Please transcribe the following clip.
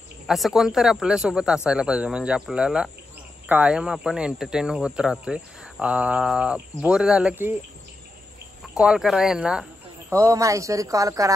असं कोणतरी आपल्यासोबत असायला पाहिजे, म्हणजे आपल्याला कायम आपण एंटरटेन होत राहतोय. बोर झालं की कॉल करा यांना. हो, माहेश्वरी कॉल करा.